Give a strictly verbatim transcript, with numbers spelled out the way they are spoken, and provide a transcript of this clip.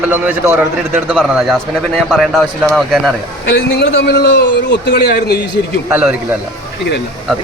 എന്ന് വെച്ചിട്ട് ഓരോരുത്തർ എടുത്തെടുത്ത് പറഞ്ഞതാ. ജാസ്മിനെ പിന്നെ ഞാൻ പറയേണ്ട ആവശ്യമില്ല, നമുക്ക് തന്നെ അറിയാം. അല്ല, നിങ്ങൾ തമ്മിലുള്ള ഒരു ഒത്തുകളിയായിരുന്നു ഈ ശരിക്കും? അല്ല, ഒരിക്കലും അല്ല. ഇങ്ങനെയല്ല. അതെ.